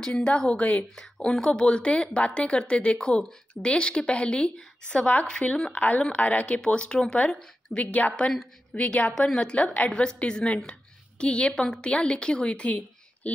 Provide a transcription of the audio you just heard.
जिंदा हो गए। उनको बोलते बातें करते देखो। देश की पहली सवाक फिल्म आलम आरा के पोस्टरों पर विज्ञापन, विज्ञापन मतलब एडवर्टीजमेंट, की ये पंक्तियाँ लिखी हुई थी।